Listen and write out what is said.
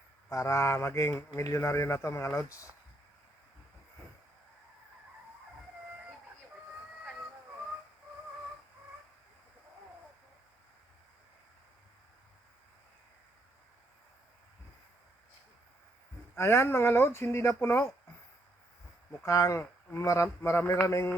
Para maging milyonaryo na to, mga lods. Ayan, mga lods, hindi na puno. Mukhang marami-raming.